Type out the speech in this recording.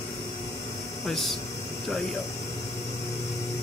Mas tá aí, ó.